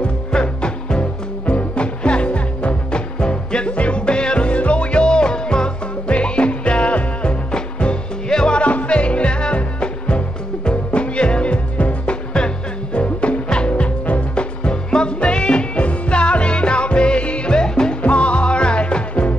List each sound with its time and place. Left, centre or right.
0.3 s music: left
8.6 s music: left
18.0 s music: left